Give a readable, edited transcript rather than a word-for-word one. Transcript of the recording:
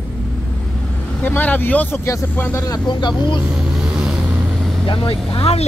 Qué maravilloso que ya se puede andar en la Conga Bus. Ya no hay cable.